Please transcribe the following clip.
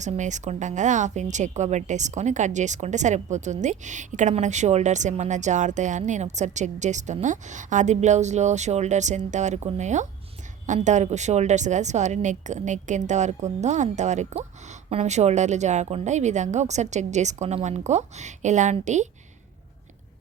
వేసుకుంటాం కదా, half inch ఎక్కువ పెట్టేసుకొని కట్ చేసుకుంటే సరిపోతుంది. ఇక్కడ మనకు షోల్డర్స్ ఏమన్నా జారుతాయా అని నేను ఒకసారి చెక్ చేస్తున్నా. అది బ్లౌజ్లో షోల్డర్స్ ఎంతవరకు ఉన్నాయో అంతవరకు, షోల్డర్స్ కాదు సారీ, నెక్ ఎంతవరకు ఉందో అంతవరకు మనం షోల్డర్లు జారకుండా ఈ విధంగా ఒకసారి చెక్ చేసుకున్నాం అనుకో, ఎలాంటి.